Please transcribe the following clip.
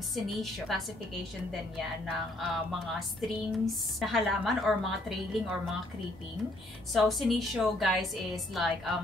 Senecio. Classification din yan ng mga strings na halaman or mga trailing or mga creeping. So, Senecio, guys, is like